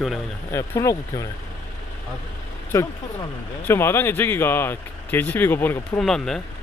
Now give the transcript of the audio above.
키우네 그냥. 예, 풀어놓고 키우네. 아, 처음 풀어놨는데? 저 마당에 저기가 개집이고 보니까 풀어놨네.